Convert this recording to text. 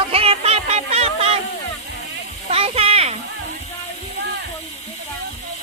โอเค ไปไปป้าไป ไปค่ะ